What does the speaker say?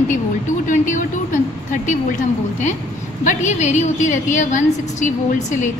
Volt, 220 और 230 volt हम बोलते हैं, बट ये वेरी होती रहती है 160 वोल्ट से लेकर।